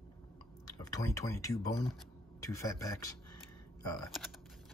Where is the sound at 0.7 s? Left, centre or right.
Centre.